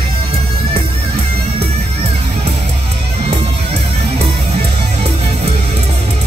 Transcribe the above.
(no speech)